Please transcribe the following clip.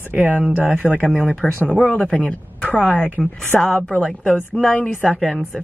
And I feel like I'm the only person in the world. If I need to cry, I can sob for like those 90 seconds.